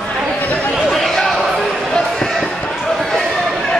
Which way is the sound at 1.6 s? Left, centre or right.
Centre.